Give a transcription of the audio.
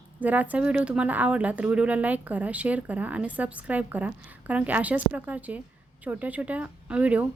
जर आजचा व्हिडिओ तुम्हाला आवडला तर व्हिडिओला लाईक करा, शेअर करा आणि सबस्क्राईब करा, कारण की अशाच प्रकारचे छोट्या छोट्या व्हिडिओ.